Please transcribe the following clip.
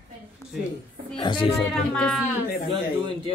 Sí. Sí, así fue. Era más.